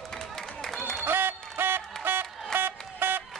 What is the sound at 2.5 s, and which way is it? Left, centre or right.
Music, right.